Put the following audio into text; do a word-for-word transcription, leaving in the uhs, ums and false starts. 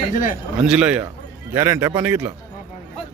అంజిలయ్య. Guarantee పని గిట్లా?